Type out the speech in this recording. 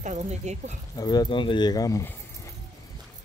¿Hasta dónde llego? A ver hasta dónde llegamos.